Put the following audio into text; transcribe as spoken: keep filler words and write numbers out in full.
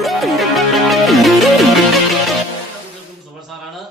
എല്ലാ കുട്ടികൾക്കും സുഭാഷ് സാറാണ്.